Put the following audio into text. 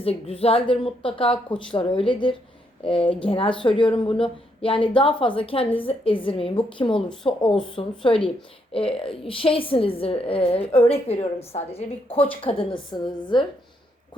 De güzeldir mutlaka. Koçlar öyledir. Genel söylüyorum bunu. Yani daha fazla kendinizi ezdirmeyin. Bu kim olursa olsun söyleyeyim. Şeysinizdir, örnek veriyorum sadece. Bir koç kadınısınızdır.